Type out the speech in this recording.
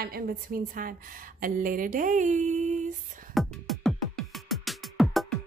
In between time, later days.